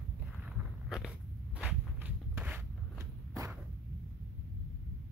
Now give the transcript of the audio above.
(no speech)